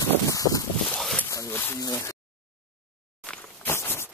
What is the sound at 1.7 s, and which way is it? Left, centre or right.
Speech, left.